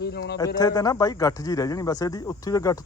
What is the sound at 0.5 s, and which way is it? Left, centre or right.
A man's voice, centre.